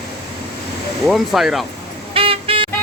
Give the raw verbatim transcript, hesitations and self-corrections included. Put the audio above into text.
Om Sairam.